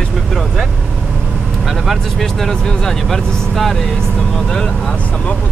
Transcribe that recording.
Jesteśmy w drodze, ale bardzo śmieszne rozwiązanie. Bardzo stary jest to model, a samochód